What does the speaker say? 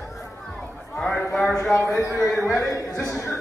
All right, Flower Shop Bakery, are you ready? This is your